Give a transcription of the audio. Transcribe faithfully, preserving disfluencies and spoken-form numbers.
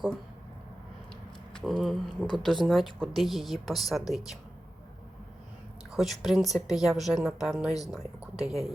Буду знати, куди її посадити. Хоч, в принципі, я вже, напевно, і знаю, куди я її.